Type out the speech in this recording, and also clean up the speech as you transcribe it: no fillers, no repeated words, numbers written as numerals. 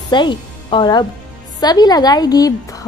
सई और अब सभी लगाएगी।